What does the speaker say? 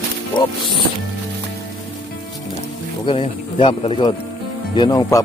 Oops! Okay na yan. Yan, patalikod. Yan ang.